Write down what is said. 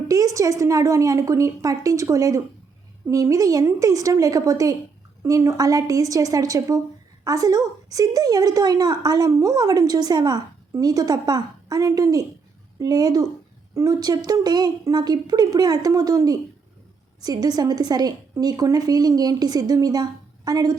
Tease చేస్తున్నాడు అని అనుకుని పట్టించుకోలేదు. నీ మీద ఎంత ఇష్టం లేకపోతే నిన్ను అలా టీజ్ చేస్తాడు చెప్పు. అసలు సిద్ధు ఎవరితో అయినా అలా మూవ్ అవ్వడం చూసావా, నీతో తప్ప అని అంటుంది. లేదు, నువ్వు చెప్తుంటే నాకు ఇప్పుడిప్పుడే అర్థమవుతుంది. సిద్ధు సంగతి సరే, నీకున్న ఫీలింగ్ ఏంటి సిద్ధు మీద అని అడుగుతుంది.